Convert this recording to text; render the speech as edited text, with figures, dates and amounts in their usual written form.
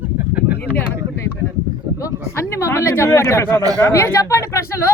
ఏంది అడగకుండా అయిపోయినారు ప్రశ్నలు. అన్ని మమ్మల్ని చెప్పండి, మీరు చెప్పండి ప్రశ్నలు.